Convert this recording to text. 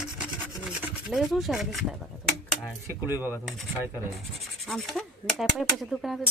लयच हुशार दिसताय बघा तुम्ही. काय शिकलोय बघा तुमचं, काय करायचं? आमचं मी काय पैपाच्या दुकानात.